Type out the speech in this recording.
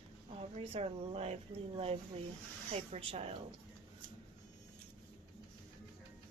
Aubrey's our lively, lively hyper child.